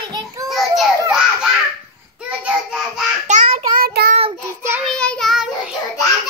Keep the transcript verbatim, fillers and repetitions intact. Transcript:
Go, go, go.